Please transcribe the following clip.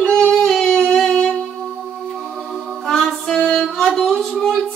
Ca să aduci mulți.